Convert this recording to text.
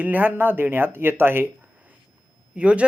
जिल्ह्यांना देण्यात येत आहे. योजना.